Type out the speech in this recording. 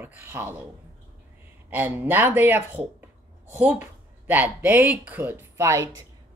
Hollow. And now they have hope. Hope that they could fight.